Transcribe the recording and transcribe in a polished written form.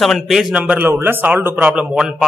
7 page நம்பர்ல உள்ள solved problem 1.